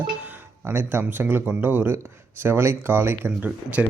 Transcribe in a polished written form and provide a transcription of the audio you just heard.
அனைத்து அம்சங்களும் கொண்ட ஒரு செவலை காளை கன்று. சரி.